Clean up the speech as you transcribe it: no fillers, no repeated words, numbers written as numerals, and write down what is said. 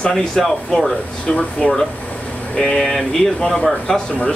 Sunny South Florida, Stuart, Florida, and he is one of our customers.